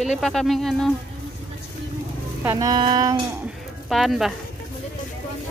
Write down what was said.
Bili pa kaming ano, kanang pan ba?